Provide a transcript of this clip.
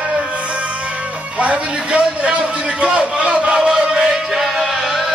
Why haven't you gone yet? I told you to go! Go Power Rangers!